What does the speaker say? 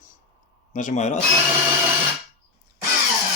Нажимаю раз.